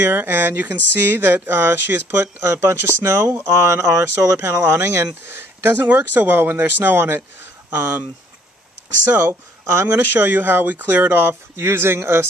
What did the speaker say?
Here, and you can see that she has put a bunch of snow on our solar panel awning, and it doesn't work so well when there's snow on it. So I'm going to show you how we clear it off using a